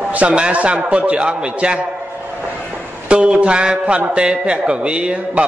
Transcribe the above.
សម្មាសម្ពុទ្ធជាអង្គម្ចាស់ទូលថា ភន្ទេភគវា ប